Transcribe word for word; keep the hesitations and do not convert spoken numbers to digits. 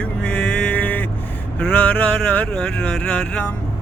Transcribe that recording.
Mi? Ra ra ra ra ra ra ram.